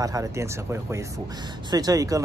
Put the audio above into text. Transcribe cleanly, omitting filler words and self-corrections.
它的电池会恢复。所以这一个呢。